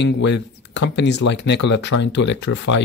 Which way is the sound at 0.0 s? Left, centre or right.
Left.